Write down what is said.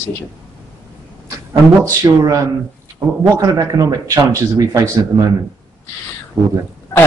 Decision. And what's your what kind of economic challenges are we facing at the moment, broadly?